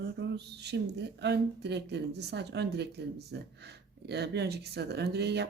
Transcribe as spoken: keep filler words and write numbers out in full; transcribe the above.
Şimdi ön direklerimizi, sadece ön direklerimizi, bir önceki sırada ön direği yapmıştık.